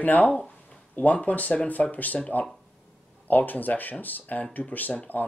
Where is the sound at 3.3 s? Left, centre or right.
Left.